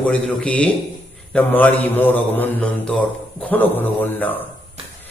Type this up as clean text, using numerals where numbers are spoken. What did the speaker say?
করে দিল কি না মারি মরগ মন্বন্তর ঘন ঘন বন্যা।